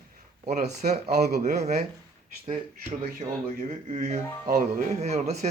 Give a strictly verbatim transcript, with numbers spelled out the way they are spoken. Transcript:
Orası algılıyor ve işte şuradaki olduğu gibi Ü'yü algılıyor ve orada ses.